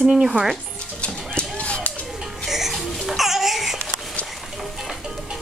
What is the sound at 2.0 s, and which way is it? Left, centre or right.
Music, centre.